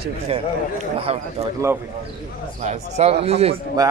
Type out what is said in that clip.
بخير، الله يحفظك، بارك الله فيك. الله يعزك. صافي. الله.